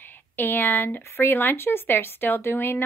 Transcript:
And free lunches, they're still doing